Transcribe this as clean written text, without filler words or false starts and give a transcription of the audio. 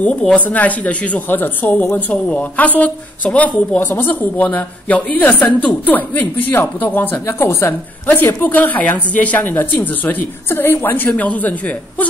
湖泊生态系的叙述何者错误？我问错误哦。他说什么湖泊？什么是湖泊呢？有一定的深度，对，因为你必须要有不透光层，要够深，而且不跟海洋直接相连的静止水体。这个 A 完全描述正确。为什